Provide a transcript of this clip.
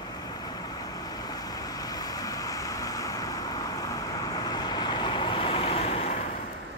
(no speech)